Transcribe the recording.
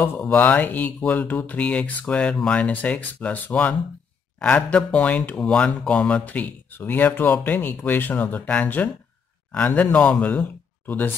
Y equal to 3x square minus x plus 1 at the point 1, 3. So we have to obtain equation of the tangent and the normal to this.